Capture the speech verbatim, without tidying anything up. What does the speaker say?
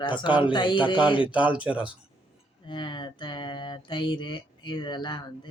தக்காளி தயிர். தக்காளி தாளித்த ரசம். த தயிர் இதெல்லாம் வந்து.